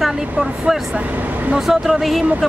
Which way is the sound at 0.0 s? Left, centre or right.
Centre.